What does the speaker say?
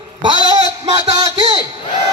Bharat Mata ki!